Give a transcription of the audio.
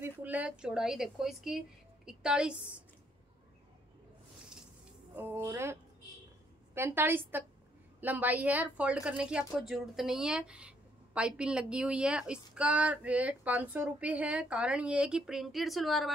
भी फुल है। चौड़ाई देखो इसकी 41 और 45 तक लंबाई है और फोल्ड करने की आपको जरूरत नहीं है, पाइपिंग लगी हुई है। इसका रेट 500 रुपये है। कारण ये है कि प्रिंटेड सलवार।